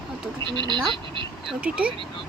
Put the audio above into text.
தொட்டுட்டு தொட்டுட்டு.